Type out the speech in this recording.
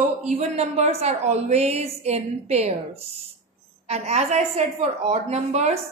Even numbers are always in pairs. And as I said, for odd numbers,